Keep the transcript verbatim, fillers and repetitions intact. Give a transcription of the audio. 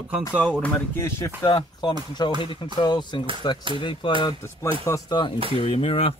Console, automatic gear shifter, climate control, heater control, single stack C D player, display cluster, interior mirror,